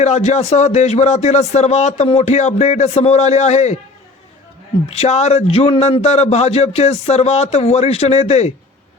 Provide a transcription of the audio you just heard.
राज्यासह देशभरातील सर्वात मोठी अपडेट समोर आली आहे. 4 जून नंतर भाजपचे सर्वात वरिष्ठ नेते.